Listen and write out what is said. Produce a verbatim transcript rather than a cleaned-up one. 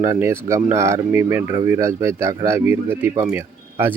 નેસ ગામના army main રવિરાજભાઈ Dhakhda વીરગતિ પામ્યા. આજે.